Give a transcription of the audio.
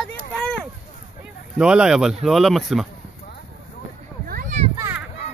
לא עליי אבל, לא על המצלמה.